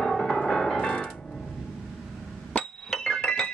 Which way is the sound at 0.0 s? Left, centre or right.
Centre.